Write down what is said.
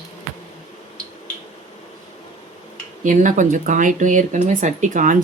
எண்ணெய் கொஞ்சம் காயட்டும். ஏற்கனவே சட்டி காஞ்சி.